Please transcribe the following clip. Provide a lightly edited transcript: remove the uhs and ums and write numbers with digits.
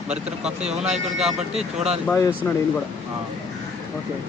మరి ఇతను కొత్త యువ నాయకుడు కాబట్టి చూడాలి. బాగా చేస్తున్నాడు ఈయన కూడా. ఓకే.